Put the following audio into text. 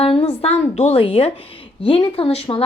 Dolayı yeni tanışmalar.